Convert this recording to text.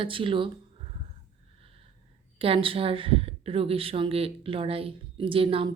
ছিল ক্যান্সার রোগের সঙ্গে লড়াই, যে নাম।